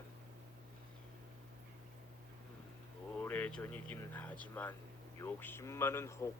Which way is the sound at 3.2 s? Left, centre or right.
Centre.